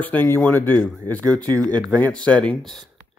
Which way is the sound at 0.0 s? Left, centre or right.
Centre.